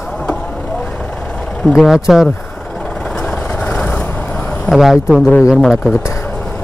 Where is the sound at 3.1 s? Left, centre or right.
Centre.